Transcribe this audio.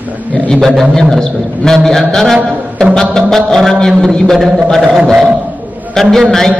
Ya, ibadahnya harus baik. Nah, di antara tempat-tempat orang yang beribadah kepada Allah, kan dia naik.